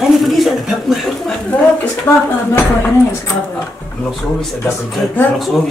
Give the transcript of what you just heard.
Ani fadhiisa. Albaabka iska dhaaf, albaabka waa xiran yahay, iska dhaaf. Malaq soo hubis albaabka, malaq soo hubis.